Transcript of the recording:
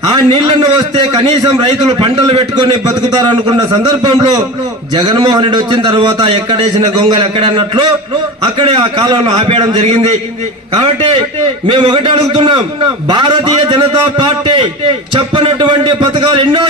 ఆ నీళ్లను వస్తే కనీసం రైతులు పంటలు పెట్టుకుని బతుకుతారనుకున్న సందర్భంలో జగన్మోహన్ రెడ్డి వచ్చిన తర్వాత ఎక్కడేసిన గొంగలు ఎక్కడన్నట్లు అక్కడే ఆ కాలంలో ఆపేయడం జరిగింది. కాబట్టి మేము ఒకటి అడుగుతున్నాం, భారతీయ జనతా పార్టీ చెప్పనటువంటి పథకాలు ఎన్నో.